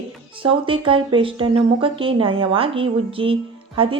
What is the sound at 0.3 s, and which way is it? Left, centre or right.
Speech, centre.